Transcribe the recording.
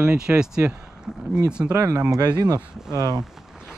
Части, не центральной, а магазинов.